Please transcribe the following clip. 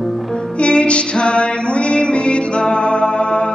Each time we meet love.